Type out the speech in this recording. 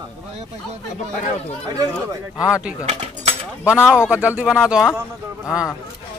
हाँ ठीक है, बनाओ ओका जल्दी बना दो। हाँ हाँ।